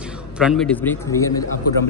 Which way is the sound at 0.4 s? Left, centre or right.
Centre.